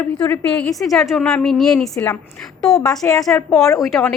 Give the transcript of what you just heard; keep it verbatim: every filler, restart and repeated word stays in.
ভিতরে পেয়ে গেছি, যার জন্য আমি নিয়ে নিছিলাম। তো বাসায় আসার পর ওইটা অনেক।